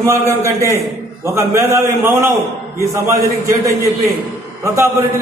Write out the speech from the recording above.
మార్గం కంటే ఒక మేధావి మౌనం ఈ సమాజానికి చేయటం చెప్పి ప్రతాపరెడ్డి.